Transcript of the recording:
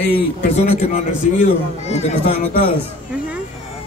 Hay personas que no han recibido o que no están anotadas.